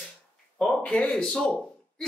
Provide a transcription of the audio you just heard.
Okay, so.